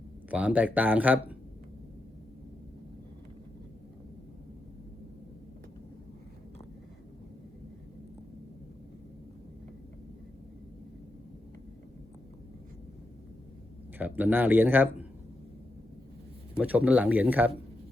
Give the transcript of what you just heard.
ความแตกต่างครับ ครับด้านหน้าเหรียญครับ มาชมด้านหลังเหรียญครับ